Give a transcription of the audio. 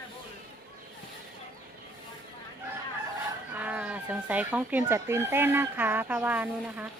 สงสัยของครีมจะตื่นเต้นนะคะเพราะว่านู่นนะคะ